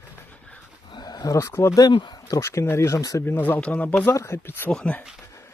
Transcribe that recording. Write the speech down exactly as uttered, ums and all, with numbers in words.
Розкладемо, трошки наріжемо собі на завтра на базар, хай підсохне.